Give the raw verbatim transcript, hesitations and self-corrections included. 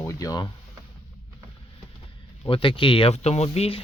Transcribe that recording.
Аудіо. Отакий автомобіль.